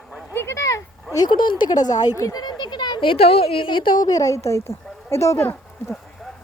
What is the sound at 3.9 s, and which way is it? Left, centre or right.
Speech, left.